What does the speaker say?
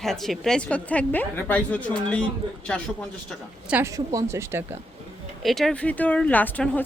দেখাচ্ছি। প্রাইস কত থাকবে? এটা প্রাইস হচ্ছে অনলি 450 টাকা। 450 টাকা। এটার ভিতর লাস্ট ওয়ান।